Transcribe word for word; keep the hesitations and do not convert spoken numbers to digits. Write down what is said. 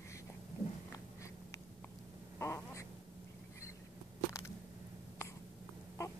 (no speech)